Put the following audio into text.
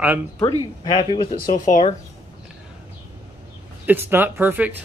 I'm pretty happy with it so far. It's not perfect.